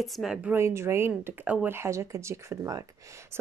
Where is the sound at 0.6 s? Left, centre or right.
Right.